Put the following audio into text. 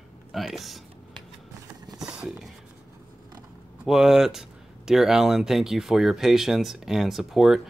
Nice. Let's see. What? Dear Alan, thank you for your patience and support.